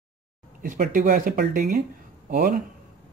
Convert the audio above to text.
इस पट्टी को ऐसे पलटेंगे और।